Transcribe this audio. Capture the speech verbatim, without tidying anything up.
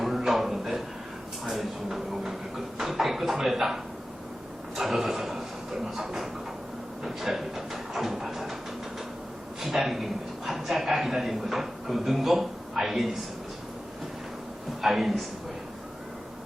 올라오는데 아니 저 여기 여기 끝, 끝에 끝머리에 딱 덜덜덜덜 떨면서 기다리고 있다. 조급한 사람. 기다리고 있는 거죠. 환자가 기다리는 거죠. 그럼 능동 ing 쓰는 거죠. ing 쓰는 거예요.